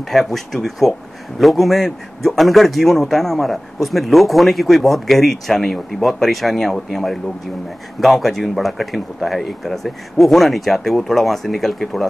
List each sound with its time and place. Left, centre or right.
0.1 s a man's voice: centre